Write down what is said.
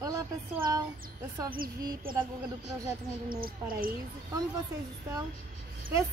Olá pessoal, eu sou a Vivi, pedagoga do Projeto Mundo Novo Paraíso. Como vocês estão?